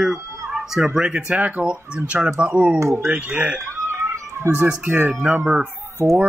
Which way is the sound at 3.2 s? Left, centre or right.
Centre.